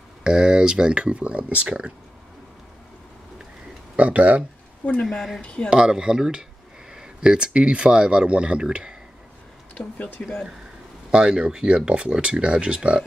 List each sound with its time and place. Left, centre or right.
0.2 s speech: centre
3.9 s speech: right
5.0 s speech: centre
5.4 s speech: left
5.7 s speech: centre
10.2 s speech: centre
11.1 s speech: centre